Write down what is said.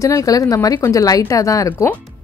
Original colour இந்த மாதிரி கொஞ்சம் லைட்டாக தான் இருக்கும்.